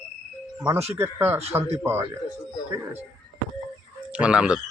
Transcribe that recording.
মানসিক একটা শান্তি পাওয়া যায়, ঠিক আছে। তোমার নাম দাদা?